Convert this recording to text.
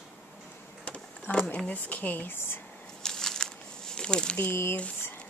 In this case, with these.